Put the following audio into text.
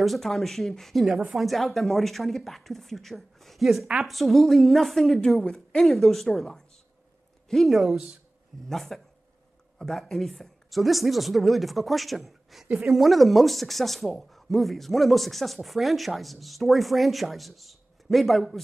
There's a time machine. He never finds out that Marty's trying to get back to the future. He has absolutely nothing to do with any of those storylines. He knows nothing about anything. So this leaves us with a really difficult question. If in one of the most successful movies, one of the most successful franchises, story franchises, made by